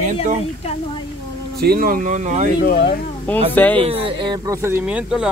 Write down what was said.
Sí, no hay. Un 6. En procedimiento.